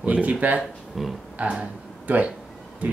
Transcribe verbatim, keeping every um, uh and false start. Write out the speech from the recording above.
Ni Tibet, 嗯，啊，对。